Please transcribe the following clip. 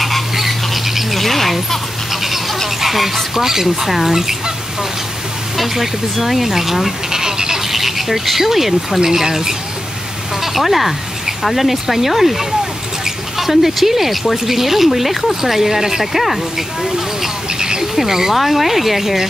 I realize they're squawking sounds. There's like a bazillion of them. They're Chilean flamingos. Hola, ¿hablan español? Son de Chile, pues vinieron muy lejos para llegar hasta acá. They came a long way to get here.